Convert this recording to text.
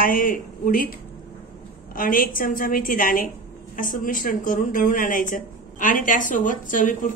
काळे उडीद आणि 1 चमचा मेथी दाणे असं मिश्रण करून दळून आणायचं आणि त्यासोबत चवीपुरतं.